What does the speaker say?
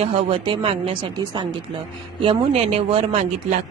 हवं ते मागण्यासाठी सांगितलं. यमुनेने वर मागितला.